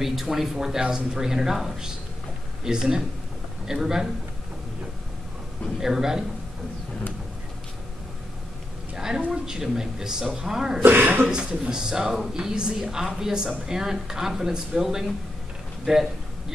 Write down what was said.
Be $24,300, isn't it? Everybody? Everybody? I don't want you to make this so hard. I want this to be so easy, obvious, apparent, confidence building that